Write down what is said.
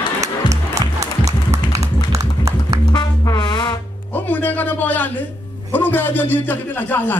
Ũmũnengane mboyanĩ, ũndũ ngeethĩa ndiĩtya kĩvĩla kya Yatta.